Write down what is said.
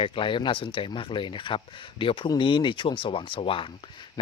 กลๆแล้วน่าสนใจมากเลยนะครับ เดี๋ยวพรุ่งนี้ในช่วงสว่างๆ